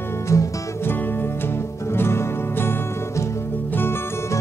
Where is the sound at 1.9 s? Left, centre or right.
Left.